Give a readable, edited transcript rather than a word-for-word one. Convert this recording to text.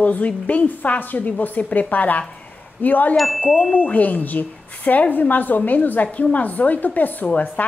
E bem fácil de você preparar. E olha como rende. Serve mais ou menos aqui umas 8 pessoas, tá?